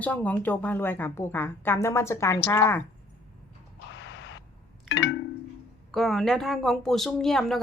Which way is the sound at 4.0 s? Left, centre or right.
Left.